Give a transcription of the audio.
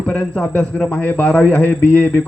पर्यंतचा अभ्यासक्रम आहे, 12वी आहे, BA, B.